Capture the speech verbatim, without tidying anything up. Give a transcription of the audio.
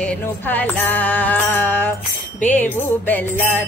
ಏನು ಫಲ, ಬೇವು ಬೆಲ್ಲ.